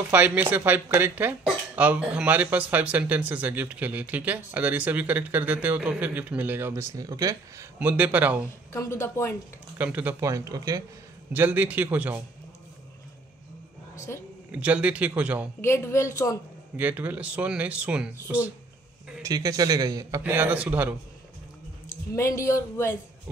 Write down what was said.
5 में से 5 करेक्ट है। अब हमारे पास 5 सेंटेंसेस है गिफ्ट के लिए, ठीक है। अगर इसे भी करेक्ट कर देते हो तो फिर गिफ्ट मिलेगा ऑब्वियसली। ओके, मुद्दे पर आओ। Come to the point. Come to the point. Okay, जल्दी ठीक हो जाओ। सर जल्दी ठीक हो जाओ। Get well soon. Get well soon नहीं, सून। ठीक है, चलेगा ये। अपनी आदत सुधारो। Mend your ways.